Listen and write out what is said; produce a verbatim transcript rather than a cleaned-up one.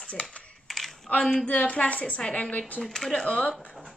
On the plastic side, I'm going to put it up.